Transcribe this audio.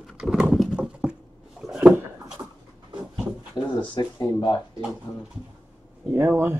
This is a 16 box case, huh? Yeah, why?